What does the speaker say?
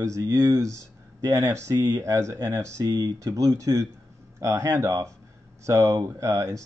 Is to use the NFC as an NFC to Bluetooth handoff. So